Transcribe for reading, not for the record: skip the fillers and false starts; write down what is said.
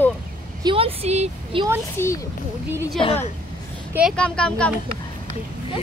He won't see religion all. Okay, come, come, come.